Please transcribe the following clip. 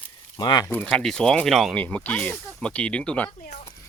มารุ่นคันที่สองพี่น้องนี่เมื่อกี้ดึงตรงนั้น